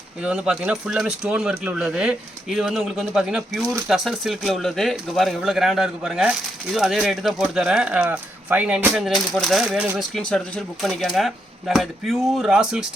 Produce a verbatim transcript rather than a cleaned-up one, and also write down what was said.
இது வந்து பார்த்தீங்கன்னா ஃபுல்லாமே ஸ்டோன் ஒர்க்கில் உள்ளது. இது வந்து உங்களுக்கு வந்து பார்த்தீங்கன்னா பியூர் டசர் சில்கில் உள்ளது. இங்கே பாருங்கள், எவ்வளோ கிராண்டாக இருக்குது பாருங்கள். இது அதே ரேட்டு தான் போட்டு தரேன். Five ninety five இந்த ரேஞ்சு போட்டு தரேன். வேணும் ஸ்க்ரீன்ஷாட் எடுத்து வச்சு புக் பண்ணிக்கோங்க. நாங்கள் இது பியூர் ரா சில்க்.